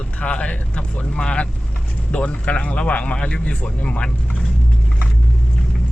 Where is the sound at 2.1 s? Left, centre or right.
Left.